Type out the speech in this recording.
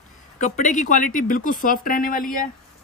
कपड़े की क्वालिटी बिल्कुल सॉफ्ट रहने वाली है।